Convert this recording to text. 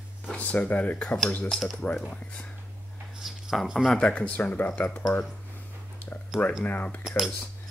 so that it covers this at the right length. I'm not that concerned about that part right now because